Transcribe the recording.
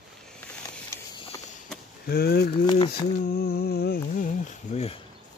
그것은 뭐야?